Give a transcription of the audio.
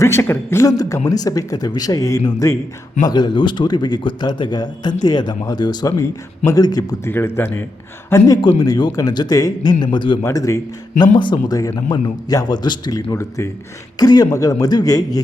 ವೀಕ್ಷಕರೇ, ಇಲ್ಲೊಂದು ಗಮನಿಸಬೇಕಾದ ವಿಷಯ ಏನು ಅಂದರೆ, ಮಗಳ ಲವ್ ಸ್ಟೋರಿ ಬಗ್ಗೆ ಗೊತ್ತಾದಾಗ ತಂದೆಯಾದ ಮಹಾದೇವಸ್ವಾಮಿ ಮಗಳಿಗೆ ಬುದ್ಧಿಗಳಿದ್ದಾನೆ. ಅನ್ಯ ಕೋಮಿನ ಯುವಕನ ಜೊತೆ ನಿನ್ನ ಮದುವೆ ಮಾಡಿದರೆ ನಮ್ಮ ಸಮುದಾಯ ನಮ್ಮನ್ನು ಯಾವ ದೃಷ್ಟಿಯಲ್ಲಿ ನೋಡುತ್ತೆ? ಕಿರಿಯ ಮಗಳ ಮದುವೆಗೆ.